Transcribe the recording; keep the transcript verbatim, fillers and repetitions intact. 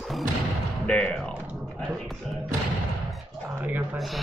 Now. I think so. Uh, you gonna play?